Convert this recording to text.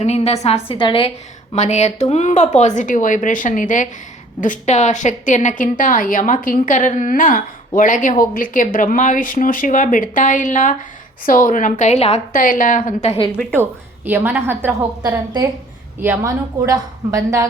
ಸಗಣಿಯಿಂದ ಸಾರಿಸಿದ್ದಾಳೆ. ಮನೆಯ ತುಂಬ ಪಾಸಿಟಿವ್ ವೈಬ್ರೇಷನ್ ಇದೆ. ದುಷ್ಟ ಶಕ್ತಿ ಅನ್ನೋಕ್ಕಿಂತ ಯಮ ಕಿಂಕರನ್ನ ಒಳಗೆ ಹೋಗಲಿಕ್ಕೆ ಬ್ರಹ್ಮ, ವಿಷ್ಣು, ಶಿವ ಬಿಡ್ತಾ ಇಲ್ಲ. ಸೊ ಅವರು ನಮ್ಮ ಕೈಲಿ ಆಗ್ತಾ ಇಲ್ಲ ಅಂತ ಹೇಳಿಬಿಟ್ಟು ಯಮನ ಹತ್ರ ಹೋಗ್ತಾರಂತೆ. ಯಮನು ಕೂಡ ಬಂದಾಗ.